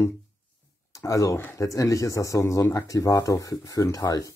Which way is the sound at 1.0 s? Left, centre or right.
Left.